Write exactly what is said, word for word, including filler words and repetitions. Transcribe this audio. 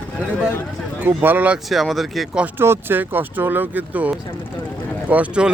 খুব ভালো লাগছে আমাদেরকে। কষ্ট হচ্ছে, কষ্ট হলেও কিন্তু কষ্ট হলেও।